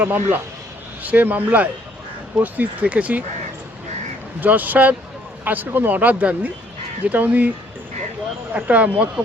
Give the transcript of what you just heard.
মামলা, সে মামলায় উপস্থিত থেকেছি। জজ সাহেব আজকে কোনো অর্ডার দেননি, যেটা উনি একটা মত।